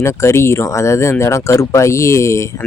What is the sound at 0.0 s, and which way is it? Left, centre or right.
Speech, left.